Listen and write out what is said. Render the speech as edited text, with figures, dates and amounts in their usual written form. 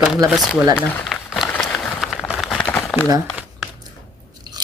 Paglabas ko, wala na. Di ba?